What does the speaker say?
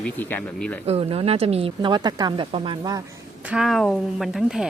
วิธีการแบบนี้เลย เออเนาะน่าจะมีนวัตกรรมแบบประมาณว่าข้าวมันทั้งแถ